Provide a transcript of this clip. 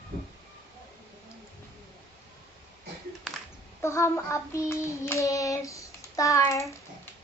तो हम अभी ये स्टार।